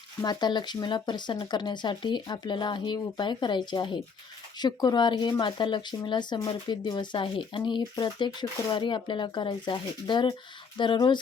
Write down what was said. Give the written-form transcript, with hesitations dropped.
माता लक्ष्मीला प्रसन्न करण्यासाठी आपल्याला हे उपाय करायचे आहेत. शुक्रवार हे माता लक्ष्मीला समर्पित दिवस आहे आणि हे प्रत्येक शुक्रवारी आपल्याला करायचं आहे. दररोज.